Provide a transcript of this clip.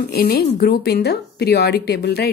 In a group in the periodic table, right?